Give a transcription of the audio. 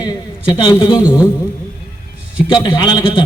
ಚಟ ಅಂಟ್ಕೊಂಡು ಸಿಕ್ಕಾಪಟ್ಟೆ ಹಾಳಾಗತ್ತ.